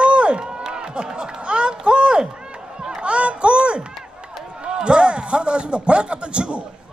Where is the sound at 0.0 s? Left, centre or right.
Right.